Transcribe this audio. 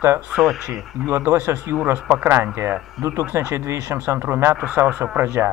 Soči, Juodosios jūros pakrantėje, 2022 m. Sausio pradžia.